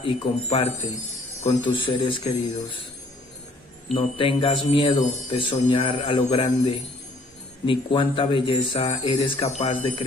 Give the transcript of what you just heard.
Y comparte con tus seres queridos. No tengas miedo de soñar a lo grande, ni cuánta belleza eres capaz de crear.